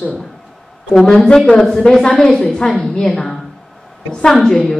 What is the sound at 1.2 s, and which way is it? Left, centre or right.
A woman's voice, centre.